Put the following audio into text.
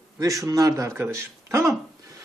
Ve şunlar da arkadaşım. Tamam.